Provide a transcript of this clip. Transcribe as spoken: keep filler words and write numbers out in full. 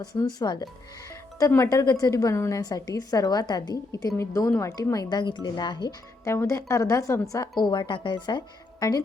पासून स्वागत. तर मटर कचोरी बनवण्यासाठी सर्वात आधी इथे मी दोन वाटी मैदा घेतलेला आहे. त्यामध्ये अर्धा चमचा ओवा टाकायचा आहे आणि.